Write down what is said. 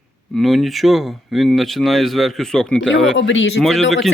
Ну нічого, він починає зверху сохнути. Його Але може обріжеться до до кінця.